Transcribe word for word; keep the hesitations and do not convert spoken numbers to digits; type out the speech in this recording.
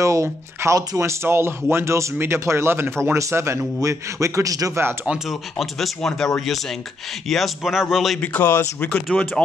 How to install Windows Media Player eleven for Windows seven. We, we could just do that onto, onto this one that we're using. Yes, but not really, because we could do it.